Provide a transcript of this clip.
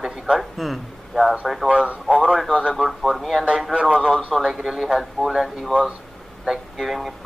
Difficult. Yeah, so it was overall it was a good for me, and the interviewer was also like really helpful, and he was like giving me